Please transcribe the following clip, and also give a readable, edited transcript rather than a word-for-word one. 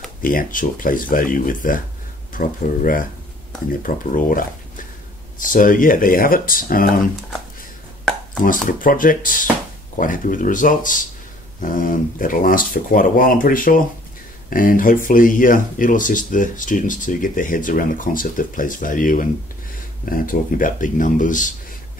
the actual place value with the proper in their proper order. So yeah, there you have it. Nice little project. Quite happy with the results. That'll last for quite a while, I'm pretty sure. And hopefully it'll assist the students to get their heads around the concept of place value and talking about big numbers.